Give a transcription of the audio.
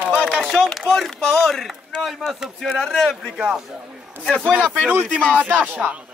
Batallón, por favor. No hay más opción a réplica. Se fue la penúltima batalla.